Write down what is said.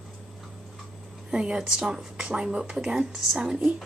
There you go, it's starting to climb up again to 70.